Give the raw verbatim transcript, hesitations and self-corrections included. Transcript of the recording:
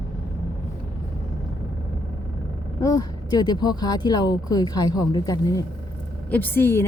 เออเจอแต่พ่อค้าที่เราเคยขายของด้วยกันนี่ F C.